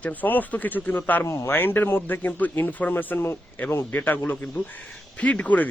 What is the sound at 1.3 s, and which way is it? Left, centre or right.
Speech, left.